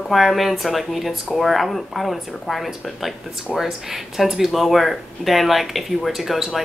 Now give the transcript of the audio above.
Requirements or like median score. I don't want to say requirements, but like the scores tend to be lower than like if you were to go to like